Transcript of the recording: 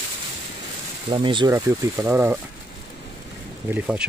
La misura più piccola, ora ve li faccio.